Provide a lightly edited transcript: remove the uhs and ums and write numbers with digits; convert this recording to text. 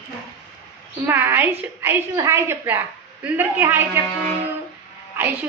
మా ఐషు, ఐషు హాయ్ చెప్పురా, అందరికీ హాయ్ చెప్పు ఐషు.